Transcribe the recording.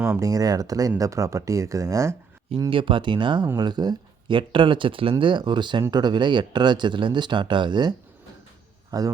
அப்படிங்கிற இடத்துல இந்த ப்ராப்பர்ட்டி இருக்குதுங்க. இங்கே பார்த்தீங்கன்னா உங்களுக்கு 8.5 லட்சத்துலேருந்து ஒரு சென்ட்டோட விலை 8.5 லட்சத்துலேருந்து ஸ்டார்ட் ஆகுது. அது.